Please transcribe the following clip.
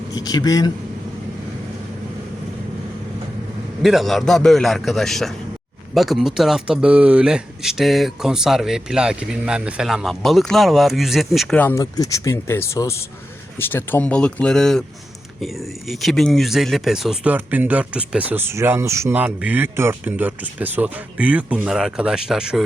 2000. Biralar da böyle arkadaşlar. Bakın bu tarafta böyle işte konserve, plaki bilmem ne falan var. Balıklar var, 170 gramlık 3000 pesos. İşte ton balıkları 2150 pesos, 4400 pesos. Yalnız şunlar büyük, 4400 pesos. Büyük bunlar arkadaşlar şöyle.